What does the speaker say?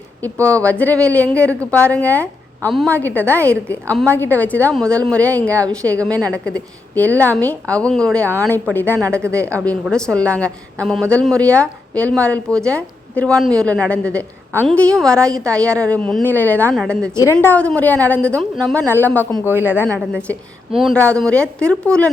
இப்போது வஜ்ரவேல் எங்கே இருக்குது பாருங்கள், அம்மா கிட்ட தான் இருக்குது. அம்மா கிட்ட வச்சு தான் முதல் முறையாக இங்கே அபிஷேகமே நடக்குது. இது எல்லாமே அவங்களுடைய ஆணைப்படி தான் நடக்குது அப்படின்னு கூட சொல்லாங்க. நம்ம முதல் முறையாக வேல்மாறல் பூஜை திருவான்மியூரில் நடந்தது. அங்கேயும் வராகி தாயார் முன்னிலையில தான் நடந்துச்சு. இரண்டாவது முறையாக நடந்ததும் நம்ம நல்லம்பாக்கம் கோயிலில் தான் நடந்துச்சு. மூன்றாவது முறையாக திருப்பூரில்.